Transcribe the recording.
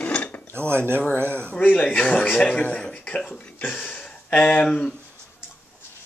No, I never have. Really? Okay, No, I never have. There we go.